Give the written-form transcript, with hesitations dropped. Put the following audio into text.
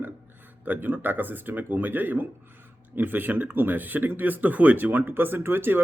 না, তার জন্য টাকা সিস্টেমে কমে যায় এবং ইনফ্লেশন রেট কমে আসে। সেটা কিন্তু ইউএসতে হয়েছে, 1-2% হয়েছে। এবার।